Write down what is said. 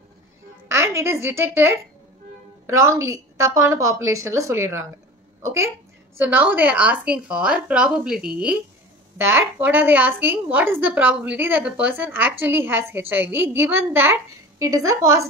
And it is detected wrongly, தப்பான பாப்புலேஷன்ல சொல்லிடுறாங்க. Okay, so now they are asking for probability that, what are they asking? What is the probability that the person actually has HIV given that it is a positive?